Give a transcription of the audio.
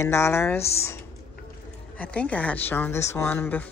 $10. I think I had shown this one before.